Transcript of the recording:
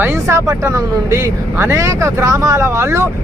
భైంసా పట్టణం నుండి అనేక గ్రామాల వాళ్ళు